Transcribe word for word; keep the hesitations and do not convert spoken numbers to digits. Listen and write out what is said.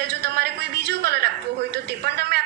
જો તમારે કોઈ બીજો કલર આપવો હોય તો તે પણ તમે.